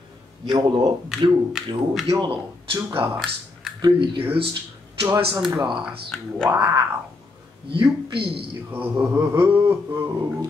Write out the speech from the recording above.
Yellow, blue, blue, yellow, two colors. Biggest toy sunglass. Wow! Yippee! Ho ho ho ho ho.